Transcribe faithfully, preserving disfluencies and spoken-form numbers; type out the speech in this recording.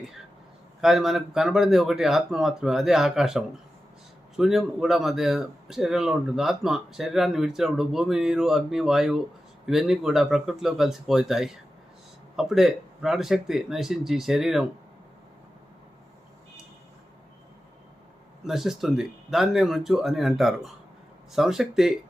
కానీ మనకు కనబడింది ఒకటి ఆత్మ మాత్రమే, అదే ఆకాశము. శూన్యం కూడా మన శరీరంలో ఉంటుంది. ఆత్మ శరీరాన్ని విడిచినప్పుడు భూమి, నీరు, అగ్ని, వాయువు ఇవన్నీ కూడా ప్రకృతిలో కలిసిపోతాయి. అప్పుడే ప్రాణశక్తి నశించి శరీరం నశిస్తుంది. దాన్నే మృత్యు అని అంటారు. సంశక్తి.